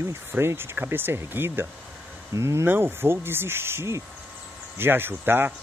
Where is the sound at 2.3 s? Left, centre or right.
Right.